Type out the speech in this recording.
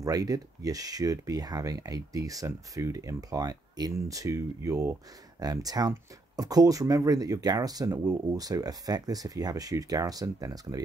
Raided, you should be having a decent food imply into your town. Of course, remembering that your garrison will also affect this. If you have a huge garrison, then it's going to be